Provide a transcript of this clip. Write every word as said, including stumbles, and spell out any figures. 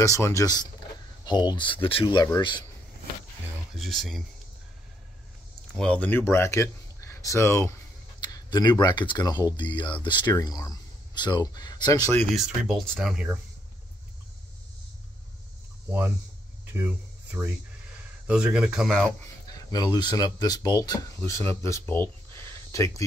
This one just holds the two levers, you know, as you've seen. Well, the new bracket, so the new bracket's gonna hold the, uh, the steering arm. So essentially these three bolts down here, one, two, three, those are gonna come out. I'm gonna loosen up this bolt, loosen up this bolt, take the